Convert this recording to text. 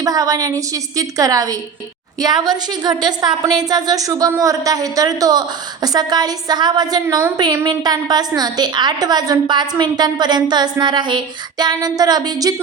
भावाने आणि शिस्तीत करावे. यावर्षी घटस्थापनेचा जो शुभ मुहूर्त आहे तर तो सकाळी 6 वाजून 9 मिनिटांपासनं ते 8 वाजून 5 मिनिटांपर्यंत असणार आहे. त्यानंतर अभिजित.